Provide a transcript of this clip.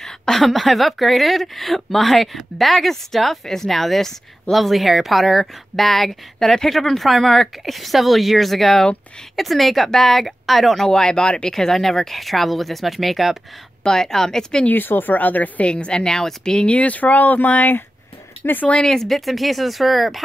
I've upgraded. My bag of stuff is now this lovely Harry Potter bag that I picked up in Primark several years ago. It's a makeup bag. I don't know why I bought it because I never travel with this much makeup, but it's been useful for other things, and now it's being used for all of my miscellaneous bits and pieces for